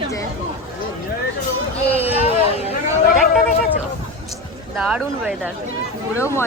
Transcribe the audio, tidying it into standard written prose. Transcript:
ওয়েদারটা দেখেছো? দারুণ ওয়েদার, ঘুরেও।